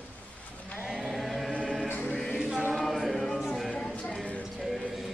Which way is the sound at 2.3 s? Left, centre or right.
Centre.